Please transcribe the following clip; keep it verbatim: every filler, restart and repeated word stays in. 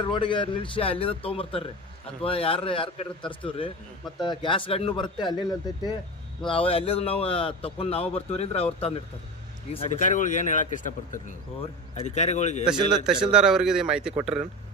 ರೋಡಿಗೆ ನಿಲ್ಸಿ ಅಲ್ಲಿಂದ ತೊಗೊಂಬರ್ತಾರ್ರಿ, ಅಥವಾ ಯಾರ ಯಾರ ಕಡೆ ತರಿಸ್ತೀವ್ರಿ. ಮತ್ತು ಗ್ಯಾಸ್ ಗಾಡಿನೂ ಬರುತ್ತೆ, ಅಲ್ಲೇ ನಿಲ್ತೈತಿ. ಅವ ಅಲ್ಲಿಂದ ನಾವು ತಕೊಂಡ್ ನಾವು ಬರ್ತೀವ್ರಿ ಅಂದ್ರೆ ಅವ್ರು ತಂದಿಡ್ತಾರೆ. ಈ ಅಧಿಕಾರಿಗಳಿಗೆ ಏನು ಹೇಳಕ್ ಇಷ್ಟಪಡ್ತೀರಿ ನೀವು? ಹೋರಿ. ಅಧಿಕಾರಿಗಳಿಗೆ? ತಹಶೀಲ್ದಾರ್ ತಹಶೀಲ್ದಾರ್ ಅವರಿಗೆ ಮಾಹಿತಿ ಕೊಟ್ಟರೆ?